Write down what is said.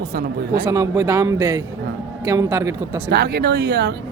95। 95 দাম দেয়। হ্যাঁ। কেমন টার্গেট করতেছে? টার্গেট ওই।